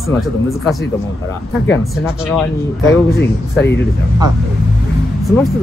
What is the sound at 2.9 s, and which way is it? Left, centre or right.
Speech, left.